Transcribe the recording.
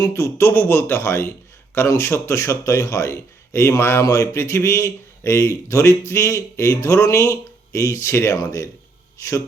কিন্তু তবু বলতে হয়, কারণ সত্য সত্যই হয়। এই মায়াময় পৃথিবী, এই ধরিত্রী, এই ধরণী, এই ছেড়ে আমাদের সত্য।